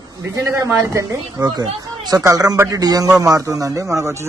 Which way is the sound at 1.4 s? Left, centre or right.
Right.